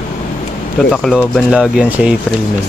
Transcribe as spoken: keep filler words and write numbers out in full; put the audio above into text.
Ito Tacloban lagi yan sa April, May.